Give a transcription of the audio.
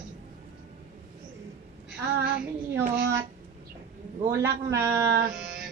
Ah, Miyot. Gulang na.